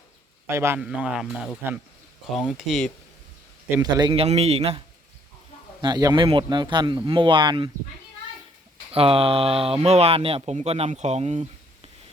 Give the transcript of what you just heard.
ไปบ้านน้องอามนะทุกท่าน ของที่เต็มซาเล้งยังมีอีกนะ ยังไม่หมดนะทุกท่าน เมื่อวานเนี่ยผมก็นำของ